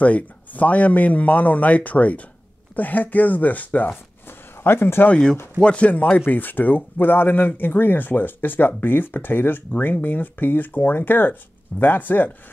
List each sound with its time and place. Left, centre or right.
0.0 s speech: left
4.6 s speech: left
5.1 s speech: centre; by 12.3 s left